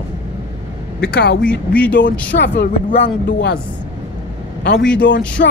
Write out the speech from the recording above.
Because we don't travel with wrongdoers. And we don't travel.